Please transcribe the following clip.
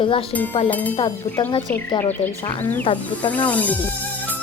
శిల్పాలు ఎంత అద్భుతంగా చెక్కారో తెలుసా, అంత అద్భుతంగా ఉంది ఇది.